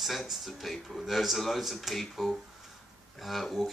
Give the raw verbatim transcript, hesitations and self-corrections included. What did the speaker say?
Sense to people. There's a loads of people uh, walking.